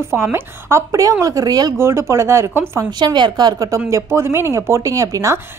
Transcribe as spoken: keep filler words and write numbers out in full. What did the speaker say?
Farming அப்படியே உங்களுக்கு real gold போல தான் இருக்கும். ஃபங்க்ஷன் வேர்க்காக இருக்கட்டும், எப்போதுமே நீங்கள் போட்டிங்க அப்படின்னா.